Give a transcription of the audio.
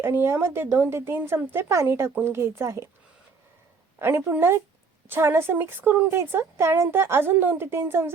आणि यामध्ये 2 ते 3 चमचे पाणी टाकून घ्यायचं आहे आणि पुन्हा छान असं मिक्स करून घ्यायचं. त्यानंतर अजून 2 ते 3 चमचे.